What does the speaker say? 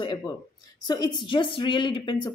So it's just really depends.